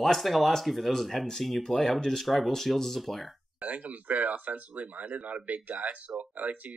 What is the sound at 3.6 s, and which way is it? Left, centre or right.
Speech, right.